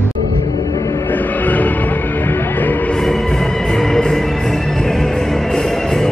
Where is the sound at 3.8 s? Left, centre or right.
Centre.